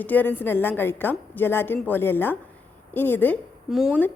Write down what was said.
വെജിറ്റേറിയൻസിനെല്ലാം കഴിക്കാം, ജലാറ്റിൻ പോലെയല്ല. ഇനി ഇത് 3